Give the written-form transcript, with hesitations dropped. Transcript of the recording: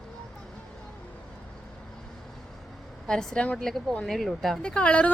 പരശുരാംകോട്ടിലേക്ക് പോകുന്നേ ഉള്ളൂ കേട്ടോ. കളർ.